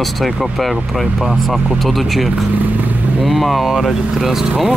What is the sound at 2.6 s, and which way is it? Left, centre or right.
Vehicle, right.